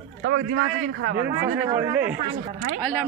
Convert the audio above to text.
तपाईँको दिमाग चाहिँ किन खराब भएको?